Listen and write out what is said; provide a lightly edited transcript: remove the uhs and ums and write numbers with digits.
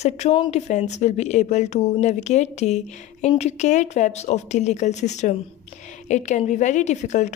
Strong defense will be able to navigate the intricate webs of the legal system. It can be very difficult.